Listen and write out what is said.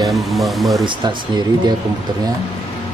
Merestart sendiri dia komputernya.